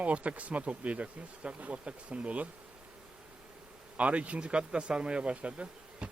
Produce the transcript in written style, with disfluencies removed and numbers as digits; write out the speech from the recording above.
Orta kısma toplayacaksınız. Sıcaklık orta kısımda olur. Arı ikinci katı da sarmaya başladı.